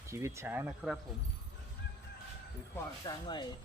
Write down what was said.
ชีวิตช้างนะครับผม ถือขว้างช้างหน่อย